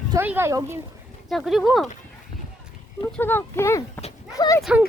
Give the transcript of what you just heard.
저희가 여기 자, 그리고 초등학교엔 큰 장.